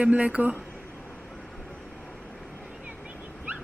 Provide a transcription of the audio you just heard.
Mleko.